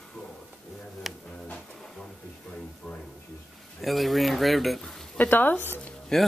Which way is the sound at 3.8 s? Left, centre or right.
Centre.